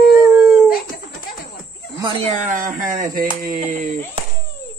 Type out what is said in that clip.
Véngase para acá, mi amor. Mariana Genesis.